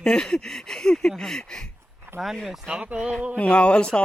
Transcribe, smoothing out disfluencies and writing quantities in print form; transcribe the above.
Non veg. మా వాళ్ళు.